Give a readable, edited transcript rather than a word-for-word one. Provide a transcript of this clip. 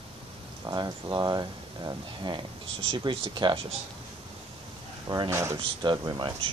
Firefly, and Hank. So she breeds to Cassius, or any other stud we might choose.